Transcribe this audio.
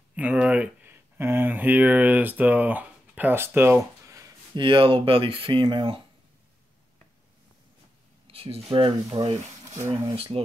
All right, and here is the pastel Yellowbelly female. She's very bright, very nice look.